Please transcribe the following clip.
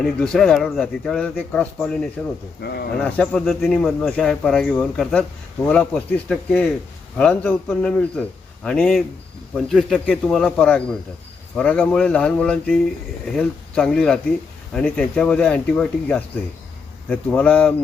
आणि दुसऱ्या झाडावर जाते, त्यावेळेला ते क्रॉस पॉलिनेशन होतं आणि अशा पद्धतीने मधमाशा हे परागीभवन करतात. तुम्हाला 35% फळांचं उत्पन्न मिळतं आणि 25% तुम्हाला पराग मिळतात. परागामुळे लहान मुलांची हेल्थ चांगली राहते आणि त्याच्यामध्ये अँटीबायोटिक जास्त आहे. तर तुम्हाला.